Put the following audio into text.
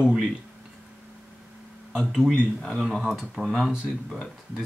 Aduli, I don't know how to pronounce it, but this